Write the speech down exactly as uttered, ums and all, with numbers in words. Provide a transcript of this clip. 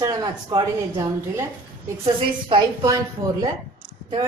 Maths coordinate ஜாமெட்ரியில் exercise five point ஃபோரில்.